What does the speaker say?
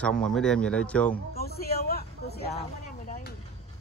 Xong rồi mới đem về đây chôn. Cô siêu á, cô siêu xong mới đem về đây.